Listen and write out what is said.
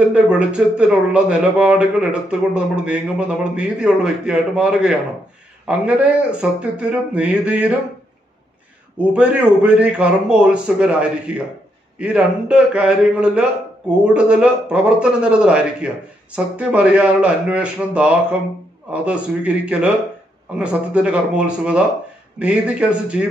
വെളിച്ചത്തിലുള്ള നിലപാടുകൾ എടുത്തുകൊണ്ട് നമ്മൾ നീങ്ങുമ്പോൾ നമ്മൾ നീതിയുള്ള വ്യക്തിയായിട്ട് മാറുകയാണ്. അങ്ങനെ സത്യത്തിലും നീതിയിലും ഉപരി ഉപരി കർമ്മോത്സുകരായിരിക്കുക. ഈ രണ്ട് കാര്യങ്ങളിൽ കൂടുതൽ പ്രവർത്തന നിരതരായിരിക്കുക. സത്യമറിയാനുള്ള അന്വേഷണം, ദാഹം, അത് സ്വീകരിക്കല്, അങ്ങനെ സത്യത്തിന്റെ കർമ്മോത്സുകത, നീതിക്കനുസരിച്ച്.